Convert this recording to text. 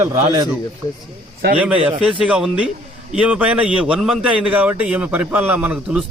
రాలేదు. ఈమె ఎఫ్ఏసీగా ఉంది. ఈమె పైన 1 మంత్ అయింది కాబట్టి ఈమె పరిపాలన మనకు తెలుస్తుంది.